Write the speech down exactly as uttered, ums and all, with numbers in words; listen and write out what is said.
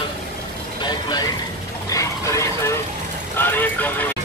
Backlight ठीक तरह से कार्य कर रही।